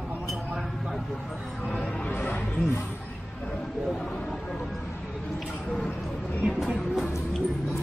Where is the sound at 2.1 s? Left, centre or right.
Left.